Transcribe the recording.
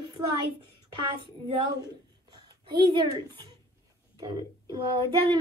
Flies past the lasers. Well, it doesn't.